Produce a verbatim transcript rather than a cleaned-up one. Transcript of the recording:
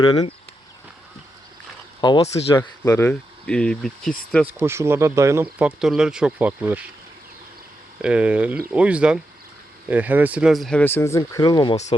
Yörenin hava sıcaklıkları, e, bitki stres koşullarına dayanım faktörleri çok farklıdır. E, o yüzden e, hevesiniz, hevesinizin kırılmaması.